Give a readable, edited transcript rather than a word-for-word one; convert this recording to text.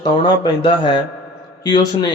پچھتاؤنا پیندا ہے کہ اس نے۔